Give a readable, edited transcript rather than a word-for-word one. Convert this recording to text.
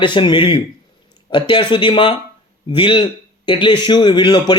મેળવ્યું. અત્યાર સુધીમાં વિલ એટલે શું, વિલનો.